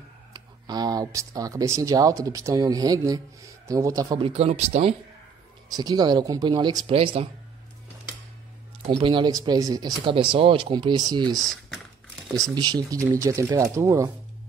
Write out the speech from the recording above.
A cabecinha de alta do pistão Yongheng, né? Então eu vou estar fabricando o pistão. Isso aqui, galera, eu comprei no AliExpress, tá? Comprei no AliExpress essa cabeçote, comprei esse bichinho aqui de medir a temperatura, ó.